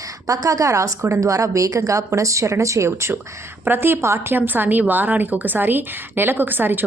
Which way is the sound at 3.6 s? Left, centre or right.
Right.